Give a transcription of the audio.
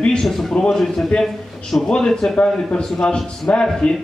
Більше супроводжується тим, що вводиться певний персонаж смерті.